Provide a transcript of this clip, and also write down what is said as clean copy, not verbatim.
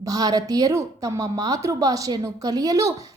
ಭಾರತೀಯರು ತಮ್ಮ ಮಾತೃಭಾಷೆಯನ್ನು ಕಲಿಯಲು.